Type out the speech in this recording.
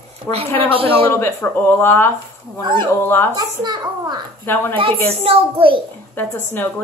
We're kind of hoping a little bit for Olaf, one of the Olafs. That's not Olaf. That one I think is Snow That's a Snow.